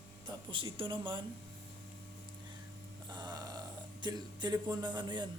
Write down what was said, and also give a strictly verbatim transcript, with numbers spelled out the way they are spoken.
Tapos ito naman, uh, tel- telephone ng ano yan.